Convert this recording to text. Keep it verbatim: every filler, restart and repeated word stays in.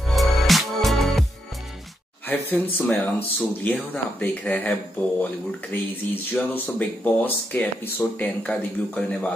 Hi friends, मैं राम सूर्य और आप देख रहे हैं बॉलीवुड क्रेजी। जी हाँ दोस्तों, बिग बॉस के एपिसोड टेन का रिव्यू करने वाला।